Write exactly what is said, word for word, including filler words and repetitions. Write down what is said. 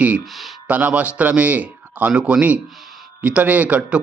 తన వస్త్రమే అనుకుని ఇతడే కట్టు.